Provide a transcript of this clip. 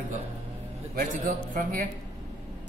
Go. Where to go from here?